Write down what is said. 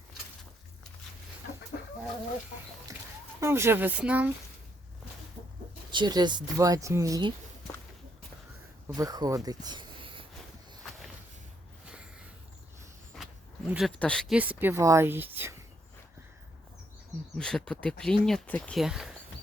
Ну, вже весна. Через 2 дні виходить. Вже пташки співають. Вже потепління таке.